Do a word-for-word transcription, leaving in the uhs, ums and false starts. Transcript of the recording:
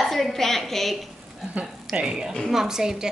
Third pancake. There you go. Mom saved it.